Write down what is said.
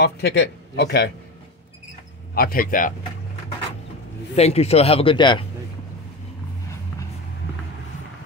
Off ticket? Yes. Okay. I'll take that. Thank you, sir. Have a good day.